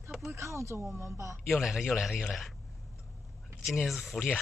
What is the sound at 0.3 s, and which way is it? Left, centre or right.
Speech, right.